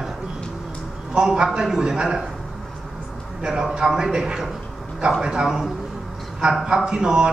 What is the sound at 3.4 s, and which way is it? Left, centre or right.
A man's voice, centre.